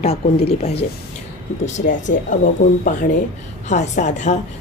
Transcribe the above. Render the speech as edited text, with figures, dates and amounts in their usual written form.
टाकून दिली पाहिजे. दुसऱ्याचे अवगुण पाहणे हा साधा.